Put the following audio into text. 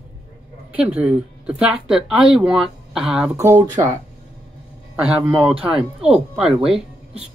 Came to the fact that I want to have a cold shot. I have them all the time. Oh, by the way, this